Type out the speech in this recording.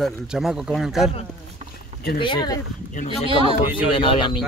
El chamaco que va en el carro. Yo no sé cómo consiguen a la.